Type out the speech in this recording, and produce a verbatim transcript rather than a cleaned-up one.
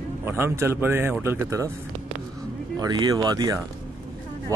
और हम चल पड़े हैं होटल की तरफ। और ये वादियाँ।